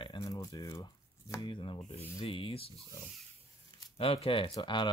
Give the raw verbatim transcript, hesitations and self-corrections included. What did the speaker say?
And then we'll do these, and then we'll do these. So, okay, so out of